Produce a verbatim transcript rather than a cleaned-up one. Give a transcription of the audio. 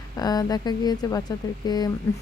দেখা গিয়েছে বাচ্চাদেরকে।